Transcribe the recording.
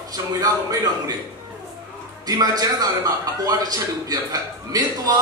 ရှမွေလကိုမိန့်တော်မူတယ်။ဒီမှာကျမ်းစာထဲမှာအပေါ်ကတစ်ချက်တူပြန်ဖတ်မင်းသွား။